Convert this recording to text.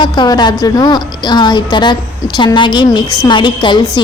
Cover ಆದ್ರೂ ಈ ಥರ ಚೆನ್ನಾಗಿ ಮಿಕ್ಸ್ ಮಾಡಿ ಕಲಸಿ.